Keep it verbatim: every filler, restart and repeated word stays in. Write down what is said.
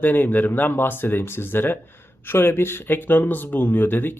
Deneyimlerimden bahsedeyim sizlere. Şöyle bir ekranımız bulunuyor dedik.